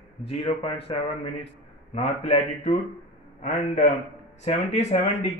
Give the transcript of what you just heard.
0.7 minutes north latitude and 77